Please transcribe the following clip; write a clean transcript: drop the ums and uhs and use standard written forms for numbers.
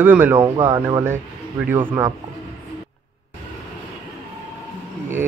भी मिलवाऊंगा आने वाले वीडियोस में आपको। ये।